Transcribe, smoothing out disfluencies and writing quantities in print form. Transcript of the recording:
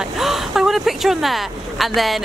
Like, oh, I want a picture on there. And then